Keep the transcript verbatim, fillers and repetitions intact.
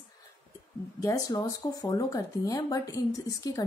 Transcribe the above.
Gas laws को follow करती हैं, बट इन इसकी।